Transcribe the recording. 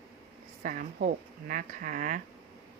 36 นะคะ